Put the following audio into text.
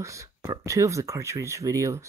Part 2 of the cartridge videos.